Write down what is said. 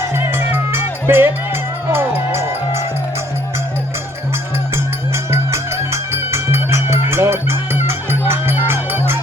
บิดโอ้โห เริ่ม